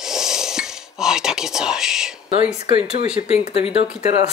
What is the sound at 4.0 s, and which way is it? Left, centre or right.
Speech, left.